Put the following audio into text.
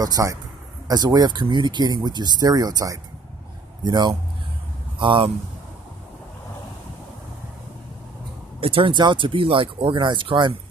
As a way of communicating with your stereotype, you know? It turns out to be like organized crime.